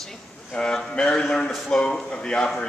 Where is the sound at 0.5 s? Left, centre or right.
Centre.